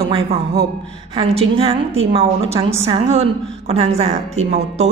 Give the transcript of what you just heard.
Ở ngoài vỏ hộp, hàng chính hãng thì màu nó trắng sáng hơn, còn hàng giả thì màu tối.